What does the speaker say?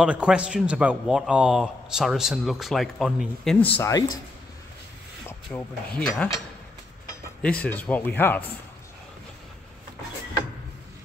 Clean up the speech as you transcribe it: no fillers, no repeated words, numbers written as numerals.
A lot of questions about what our Saracen looks like on the inside. Pop it open here. This is what we have.